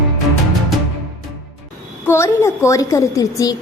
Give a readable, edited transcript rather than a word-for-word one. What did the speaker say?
కోరిన కోరికలు తీర్చి.